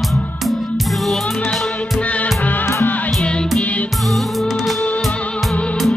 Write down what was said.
រួមរួមស្នេហាយើងជាគូ។